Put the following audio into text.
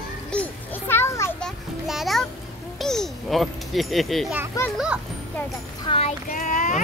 B. It sounds like the letter B. Okay. Yeah. But look, there's a tiger.